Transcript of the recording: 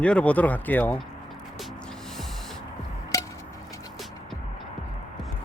열어보도록 할게요.